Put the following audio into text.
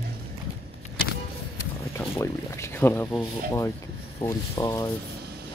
I can't believe we actually got over like 45.